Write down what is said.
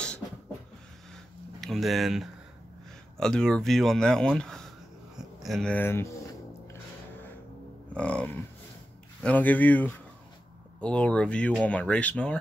And then I'll do a review on that one, and then I'll give you a little review on my race mower.